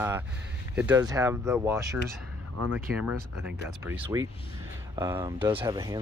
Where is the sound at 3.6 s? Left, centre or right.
Centre.